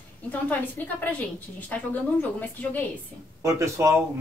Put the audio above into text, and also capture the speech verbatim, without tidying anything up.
Então, Antônio, explica pra gente. A gente tá jogando um jogo, mas que jogo é esse? Oi, pessoal.